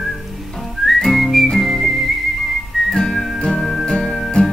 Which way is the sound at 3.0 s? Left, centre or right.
Left.